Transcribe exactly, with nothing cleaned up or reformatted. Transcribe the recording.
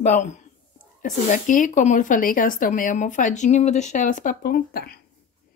Bom, essas aqui, como eu falei que elas estão meio almofadinhas, eu vou deixar elas pra plantar.